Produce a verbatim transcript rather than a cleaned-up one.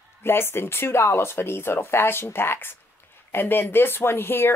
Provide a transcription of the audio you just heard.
Less than two dollars for these little fashion packs. And then this one here.